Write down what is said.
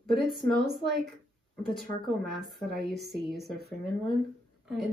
But it smells like the charcoal mask that I used to use, the Freeman one.